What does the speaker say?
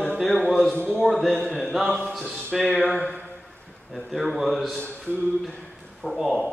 That there was more than enough to spare, that there was food for all.